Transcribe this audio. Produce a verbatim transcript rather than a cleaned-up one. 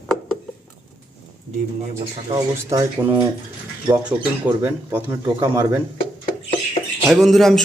ডিম নিয়ে বসে থাকা অবস্থায় কোনো বক্স ওপেন করবেন, প্রথমে টোকা মারবেন। হাই বন্ধুরা, আমি।